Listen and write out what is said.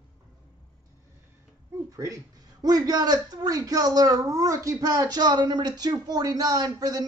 Ooh, pretty. We've got a three-color rookie patch auto number to 249 for the